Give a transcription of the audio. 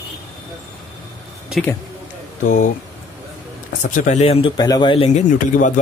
ठीक है, तो सबसे पहले हम जो पहला वायर लेंगे, न्यूट्रल के बाद।